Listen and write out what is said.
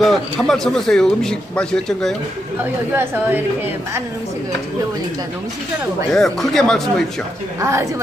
한 말씀 하세요. 음식 맛이 어쩐가요? 여기 와서 이렇게 많은 음식을 접해보니까 너무 신선하고 맛있습니다. 예, 크게 말씀하십시오. 아주.